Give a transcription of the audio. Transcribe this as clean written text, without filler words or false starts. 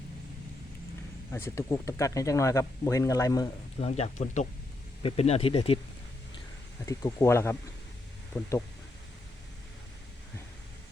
อาจจะตะกุกตะกักนิดจักหน่อยครับบ่เห็นกันหลายมื้อหลังจากฝนตกไปเป็นอาทิตย์อาทิตย์ อาทิตย์กลัวๆแล้วครับ ฝนตก